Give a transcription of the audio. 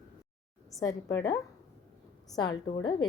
సరిపడా సాల్ట్ కూడా.